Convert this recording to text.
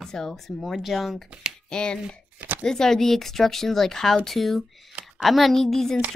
So some more junk. And these are the instructions, like how to. I'm gonna need these instructions.